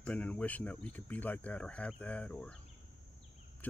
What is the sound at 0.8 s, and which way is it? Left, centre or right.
Speech, centre.